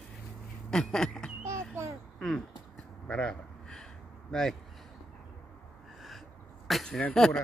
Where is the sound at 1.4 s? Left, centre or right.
Right.